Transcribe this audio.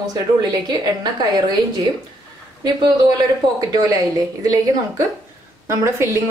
സമൂസയുടെ ഉള്ളിലേക്ക് എണ്ണ കയറുകയും ചെയ്യും. ഇനിയിപ്പോൾ ഇതുപോലെ ഒരു പോക്കറ്റ് പോലെ ആയില്ലേ, ഇതിലേക്ക് നമുക്ക് നമ്മുടെ ഫില്ലിംഗ്.